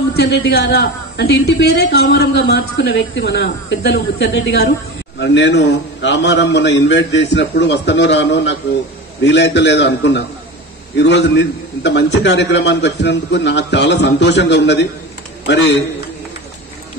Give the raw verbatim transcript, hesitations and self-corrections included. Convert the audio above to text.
ముత్యంరెడ్డి గారా అంటే ఇంటి పేరే కామారంగా మార్చుకున్న వ్యక్తి మన పెద్దలు ముత్యంరెడ్డి గారు. మరి నేను కామారం మొన్న ఇన్వైట్ చేసినప్పుడు వస్తానో రానో నాకు వీలైతే లేదో అనుకున్నా. ఈ రోజు ఇంత మంచి కార్యక్రమానికి వచ్చినందుకు నాకు చాలా సంతోషంగా ఉన్నది. మరి.